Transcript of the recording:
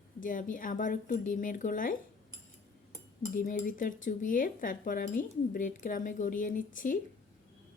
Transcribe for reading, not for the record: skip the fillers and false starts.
যে আমি আবার একটু ডিমের গোলায় ডিমের ভিতর চুবিয়ে তারপর আমি ব্রেড ক্রামে গড়িয়ে নিচ্ছি।